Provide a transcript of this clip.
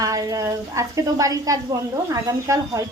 আর আজকে তো বাড়ির কাজ বন্ধ, আগামীকাল হয়তো।